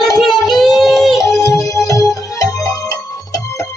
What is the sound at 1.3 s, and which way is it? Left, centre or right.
Music, left.